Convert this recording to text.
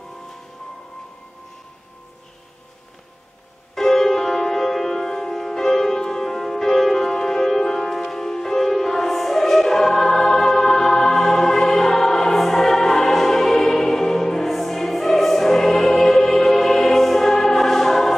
(no speech)